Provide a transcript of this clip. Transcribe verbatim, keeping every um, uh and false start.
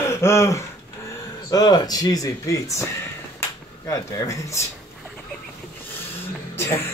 Oh, oh, cheesy Pete's. God damn it.